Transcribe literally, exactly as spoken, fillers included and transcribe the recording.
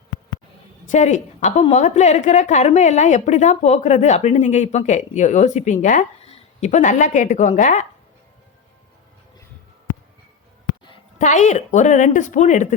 சரி, அப்போ முகத்தில் இருக்கிற கருமையெல்லாம் எப்படி தான் போக்குறது அப்படின்னு நீங்கள் இப்போ கே யோசிப்பீங்க. இப்போ நல்லா கேட்டுக்கோங்க. தயிர் ஒரு ரெண்டு ஸ்பூன் எடுத்து.